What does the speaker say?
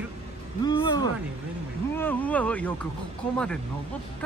うわうわうわうわうわ、よくここまで登った。